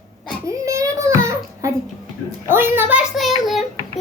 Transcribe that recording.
Merhabalar. Hadi. Oyuna başlayalım.